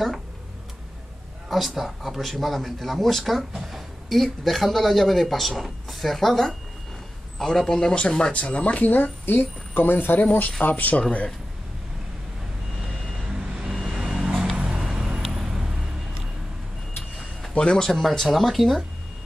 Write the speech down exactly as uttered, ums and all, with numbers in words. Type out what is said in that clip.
Hasta aproximadamente la muesca y dejando la llave de paso cerrada, ahora pondremos en marcha la máquina y comenzaremos a absorber. Ponemos en marcha la máquina.